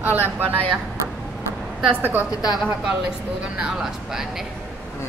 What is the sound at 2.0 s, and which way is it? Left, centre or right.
Speech, right.